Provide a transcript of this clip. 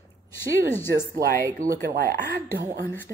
She was just like looking like, I don't understand.